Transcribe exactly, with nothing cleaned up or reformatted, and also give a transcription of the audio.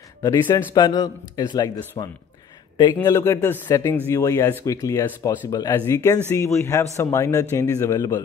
The recents panel is like this one. Taking a look at the settings U I as quickly as possible. As you can see, we have some minor changes available.